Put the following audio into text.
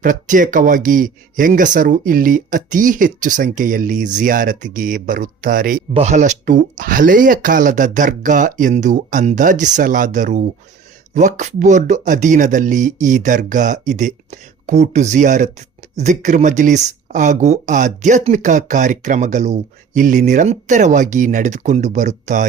ಪ್ರತ್ಯೇಕವಾಗಿ ಹೆಂಗಸರು ಇಲ್ಲಿ ಅತೀ ಹೆಚ್ಚು ಸಂಖ್ಯೆಯಲ್ಲಿ ಜಿಯಾರತ್ಗೆ ಬರುತ್ತಾರೆ. ಬಹಳಷ್ಟು ಹಳೆಯ ಕಾಲದ ದರ್ಗಾ ಎಂದು ಅಂದಾಜಿಸಲಾದರೂ ವಕ್ಫ್ ಬೋರ್ಡ್ ಅಧೀನದಲ್ಲಿ ಈ ದರ್ಗಾ ಇದೆ. ಕೂಟು ಜಿಯಾರತ್, ಜಿಕ್ರ್ ಮಜ್ಲಿಸ್ ಹಾಗೂ ಆಧ್ಯಾತ್ಮಿಕ ಕಾರ್ಯಕ್ರಮಗಳು ಇಲ್ಲಿ ನಿರಂತರವಾಗಿ ನಡೆದುಕೊಂಡು ಬರುತ್ತಾ.